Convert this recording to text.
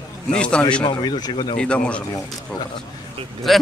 Ništa nam više ne treba. Iduće godine I da možemo probati.